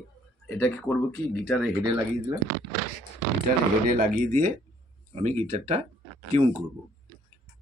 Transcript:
এটাকে করব কি, গিটারে হেডে লাগিয়ে দিলাম। গিটারে হেডে লাগিয়ে দিয়ে আমি গিটারটা টিউন করব।